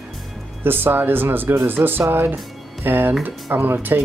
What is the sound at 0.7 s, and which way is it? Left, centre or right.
Speech, right.